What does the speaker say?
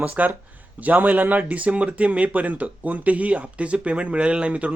नमस्कार. ज्या महिलांना डिसेंबर ते मे पर्यंत कोणतेही हप्त्याचे पेमेंट मिळालेले नाही मित्रांनो.